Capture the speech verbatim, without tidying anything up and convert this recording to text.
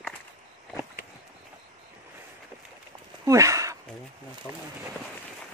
Ui. Đấy, đang sống.